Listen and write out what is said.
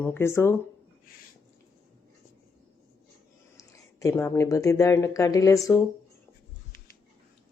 મૂકીશું. તેમાં આપણી બધી દાળ કાઢી લેશું.